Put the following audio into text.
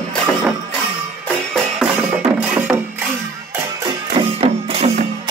(no speech)